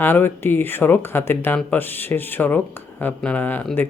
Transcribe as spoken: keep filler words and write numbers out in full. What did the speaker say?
আরও একটি সড়ক, হাতের ডান পাশের সড়ক আপনারা।